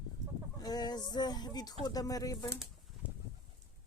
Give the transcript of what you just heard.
з відходами риби.